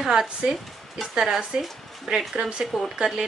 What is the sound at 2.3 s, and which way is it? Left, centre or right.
Speech, right.